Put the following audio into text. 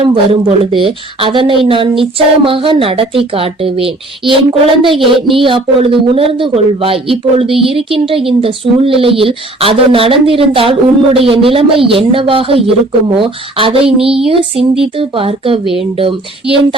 வரும் பொழுது அதனை நான் நிச்சயமாக நடத்தி காட்டுவேன். என் குழந்தையே, நீ அப்பொழுது உணர்ந்து கொள்வாய். இப்பொழுது இருக்கின்ற இந்த சூழ்நிலையில் அது நடந்திருந்தால் உன்னுடைய நிலைமை என்னவாக இருக்குமோ அதை நீயும் சிந்தித்து பார்க்க வேண்டும். என்